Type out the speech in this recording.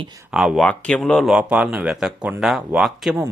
ఆ వాక్యంలో లోపాలను వెతకకుండా వాక్యము.